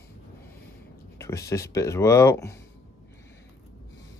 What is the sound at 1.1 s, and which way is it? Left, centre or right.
Speech, centre.